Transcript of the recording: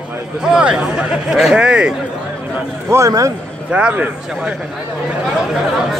Hi. Hey. Hi, man. What's happening?